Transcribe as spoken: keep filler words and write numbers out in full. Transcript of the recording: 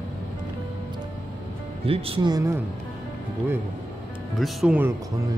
일 층에는 뭐예요 이거? 물송을 거는.